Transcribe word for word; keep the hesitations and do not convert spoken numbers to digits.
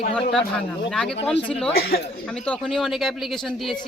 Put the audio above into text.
ঘরটা ভাঙা, মানে আগে কম ছিল, আমি তখনই অনেক অ্যাপ্লিকেশন দিয়েছি।